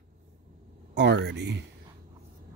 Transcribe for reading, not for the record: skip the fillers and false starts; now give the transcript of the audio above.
Already.